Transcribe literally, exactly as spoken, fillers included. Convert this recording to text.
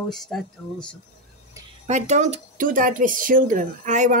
That also. But don't do that with children. I want.